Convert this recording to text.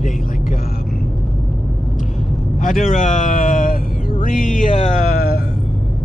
Like I had to